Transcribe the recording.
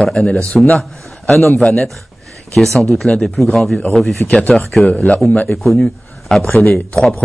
Coran et la Sunna, un homme va naître qui est sans doute l'un des plus grands revivificateurs que la Ummah ait connu après les trois